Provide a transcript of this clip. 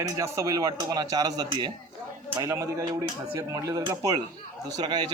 आणि जास्त बैल वाटतो, पण हा चारच जाती आहे. बैलामध्ये काय एवढी खासियत म्हटली तर त्याचा पळ, दुसरा काय.